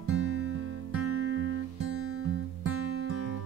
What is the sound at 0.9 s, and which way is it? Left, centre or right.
Guitar, right.